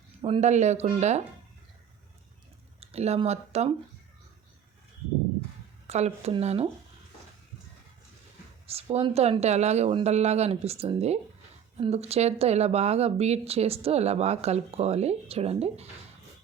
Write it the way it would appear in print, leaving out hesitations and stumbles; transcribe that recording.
ఉండలు లేకుండా ఇలా మొత్తం కలుపుతున్నాను. స్పూన్తో అంటే అలాగే ఉండల్లాగా అనిపిస్తుంది, అందుకు చేత్తో ఇలా బాగా బీట్ చేస్తూ ఇలా బాగా కలుపుకోవాలి. చూడండి.